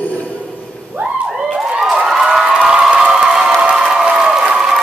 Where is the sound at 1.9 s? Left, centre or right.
Centre.